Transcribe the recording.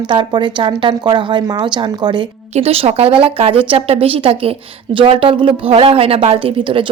তারপরে চান টান করা হয়, মাও চান করে। কিন্তু সকালবেলা কাজের চাপটা বেশি থাকে, জল টলগুলো ভরা হয় না, বালতির ভিতরে।